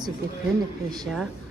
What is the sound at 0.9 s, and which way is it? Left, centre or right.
Speech, centre.